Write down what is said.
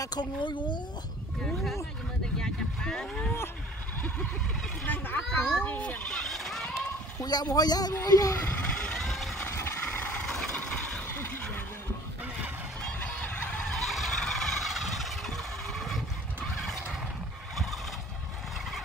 Không ôi ô. Ôi ya, ôi ya, ôi ya.